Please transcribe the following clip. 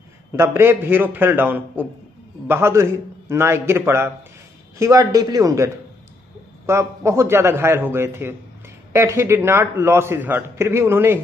The brave hero fell down, वो बहादुर नायक गिर पड़ा। He was deeply wounded, वह बहुत ज़्यादा घायल हो गए थे। Yet he did not lose his heart, फिर भी उन्होंने।